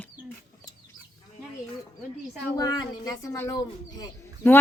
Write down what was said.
ยังอีกวันที่ เมื่อวานนี่นะสมาลมแท้ เมื่อ